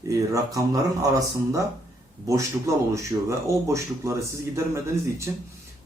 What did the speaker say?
Rakamların arasında boşluklar oluşuyor ve o boşlukları siz gidermediğiniz için.